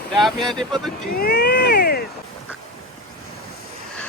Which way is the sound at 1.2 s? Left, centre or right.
Left.